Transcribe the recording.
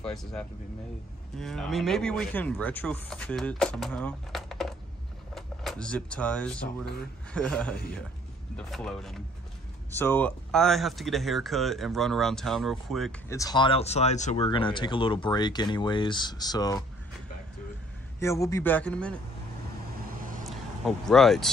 Sacrifices have to be made. Yeah, I mean, maybe we can retrofit it somehow. Zip ties or whatever. Yeah. They're floating. So I have to get a haircut and run around town real quick. It's hot outside, so we're gonna take a little break anyways. So get back to it. Yeah, we'll be back in a minute. All right.